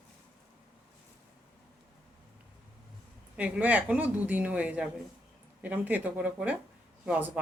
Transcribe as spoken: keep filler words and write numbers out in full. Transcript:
এগুলো এখনও দুদিন হয়ে যাবে, এরকম থেতো করে করে রস।